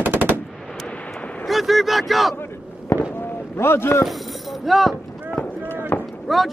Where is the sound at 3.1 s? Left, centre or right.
Left.